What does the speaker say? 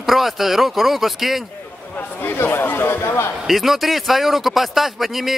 Просто руку, руку скинь. Изнутри свою руку поставь, подними.